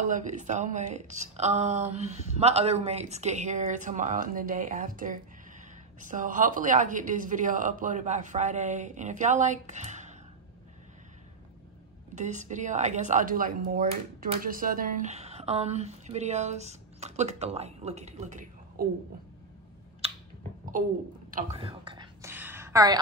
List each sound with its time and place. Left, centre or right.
0.1 s speech: right
12.2 s speech: right
21.3 s whispering: right